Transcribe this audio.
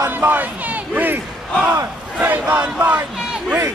Martin. We are Trayvon Martin. We.